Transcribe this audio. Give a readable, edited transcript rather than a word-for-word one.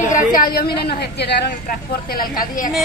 Gracias a Dios, miren, nos gestionaron el transporte de la alcaldía.